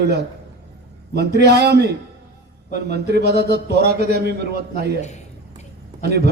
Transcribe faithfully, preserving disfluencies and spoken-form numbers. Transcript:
मंत्री आहे आम्ही, पण मंत्रिपदाचा तोरा कधी आम्ही मिरवत नाही आहे. आणि.